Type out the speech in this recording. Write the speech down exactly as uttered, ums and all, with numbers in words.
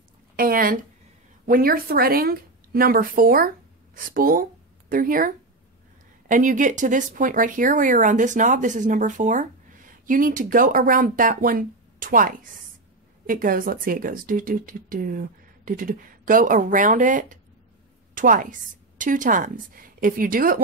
And when you're threading number four spool through here, and you get to this point right here where you're around this knob, this is number four, you need to go around that one twice. It goes, let's see, it goes do, do, do, do, do, do, do. Go around it twice, two times. If you do it